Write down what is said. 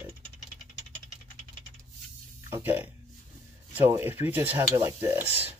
Okay, so if you just have it like this,